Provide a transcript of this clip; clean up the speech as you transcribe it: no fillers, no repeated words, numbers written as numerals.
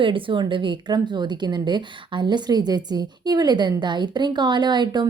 പേടിച്ചുകൊണ്ട് വിക്രം ചോദിക്കുന്നുണ്ട്, അല്ല ശ്രീജേച്ചി, ഇവളിതെന്താ ഇത്രയും കാലമായിട്ടും